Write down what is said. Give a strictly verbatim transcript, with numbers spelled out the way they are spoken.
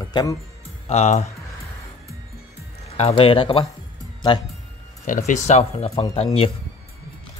Cắm uh, a vê đó các bác. Đây, đây là phía sau là phần tản nhiệt.